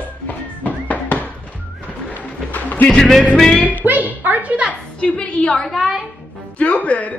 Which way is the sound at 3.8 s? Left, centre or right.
Right.